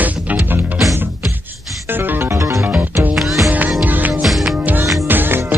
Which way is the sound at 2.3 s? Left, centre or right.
Right.